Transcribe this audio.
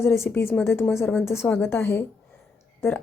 रेसिपीजमध्ये तुम्हा सर्वांचं स्वागत आहे. तर.